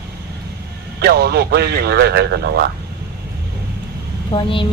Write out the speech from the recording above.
เจ้าลูกไม่วิ่งไปไสซั่นน่ะวะ พ่อใหญ่